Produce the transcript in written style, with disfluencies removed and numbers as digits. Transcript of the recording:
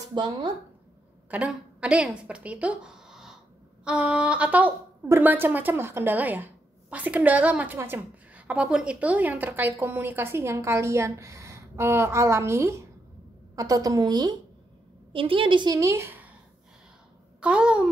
Banget. Kadang ada yang seperti itu, atau bermacam-macam lah kendala ya. Pasti kendala macam-macam. Apapun itu yang terkait komunikasi yang kalian alami atau temui, intinya di sini kalau